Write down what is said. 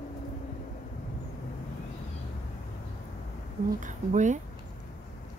응, 뭐해?